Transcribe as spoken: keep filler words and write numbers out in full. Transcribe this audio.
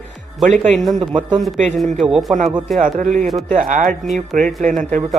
ಬಳಿಕ ಇನ್ನೊಂದು ಮತ್ತೊಂದು ಪೇಜ್ ನಿಮಗೆ ಓಪನ್ ಆಗುತ್ತೆ. ಅದರಲ್ಲಿ ಇರುತ್ತೆ add new credit line ಅಂತ ಹೇಳ್ಬಿಟ್ಟು.